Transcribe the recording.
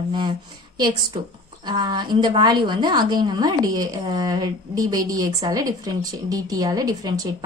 1 x2. இந்த value வந்து again நம்ம டி பை டிஎக்ஸால் டிஃப்ரென்ஷியேட், டிடியால் டிஃப்ரென்ஷியேட்.